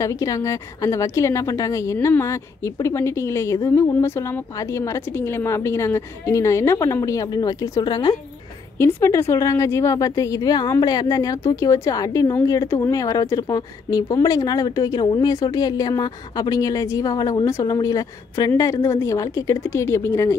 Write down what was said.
தவிக்கிறாங்க. அந்த வக்கீல் என்ன பண்ணுறாங்க, என்னம்மா இப்படி பண்ணிட்டீங்களே, எதுவுமே உண்மை சொல்லாமல் பாதியை மறைச்சிட்டீங்களேம்மா அப்படிங்கிறாங்க. இனி நான் என்ன பண்ண முடியும் அப்படின்னு வக்கீல் சொல்கிறாங்க. இன்ஸ்பெக்டர் சொல்கிறாங்க ஜீவா பார்த்து, இதுவே ஆம்பளையாக இருந்தால் நேரம் தூக்கி வச்சு அடி நொங்கு எடுத்து உண்மையை வர வச்சிருப்போம், நீ பொம்பளைங்கனால விட்டு வைக்கிறோம், உண்மையை சொல்கிறியா இல்லையாம்மா அப்படிங்கல. ஜீவாவால் ஒன்றும் சொல்ல முடியல, ஃப்ரெண்டாக இருந்து வந்து என் வாழ்க்கையை கெடுத்துட்டேடி அப்படிங்கிறாங்க.